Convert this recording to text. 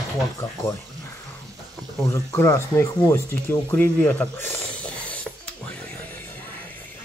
Вон какой. Уже красные хвостики у креветок. Ой-ой-ой.